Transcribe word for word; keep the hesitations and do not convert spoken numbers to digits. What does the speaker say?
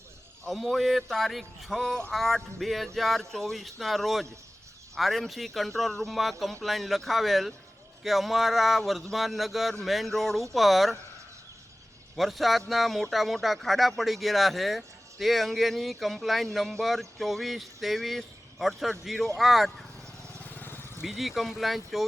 અમોએ તારીખ છ આઠ બે હજાર ચોવીસના રોજ આરએમસી કંટ્રોલ રૂમમાં કમ્પ્લાઇન લખાવેલ કે અમારા વર્ધમાન નગર મેઇન રોડ ઉપર વરસાદના મોટા મોટા ખાડા પડી ગયેલા છે. તે અંગેની કમ્પ્લાઇન નંબર ચોવીસ ત્રેવીસ અડસઠ જીરો આઠ, બીજી કમ્પ્લાઇન ચોવીસ.